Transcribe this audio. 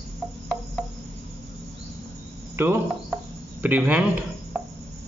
To prevent.